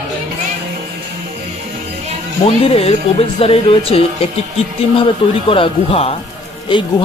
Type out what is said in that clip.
মন্দিরের প্রবেশদ্বারেই রয়েছে একটি কৃত্রিমভাবে তৈরি করা গুহা। এই গুহা।